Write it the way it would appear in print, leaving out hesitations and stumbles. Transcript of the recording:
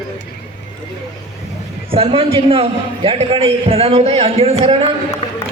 सन्मान चिन्ह या ठिकाणी प्रदान होत आहे अंजन सरांना.